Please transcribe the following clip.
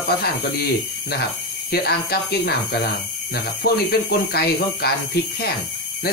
ประทานก็ดีนะครับเฮ็ดอ่างกักเก็บน้ำก็ตามนะครับ พวกนี้เป็นกลไกของการพลิกแพลงใน